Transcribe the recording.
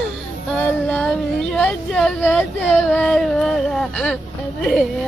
আল্লাহ, আমি সহ্য করতে পারবো না।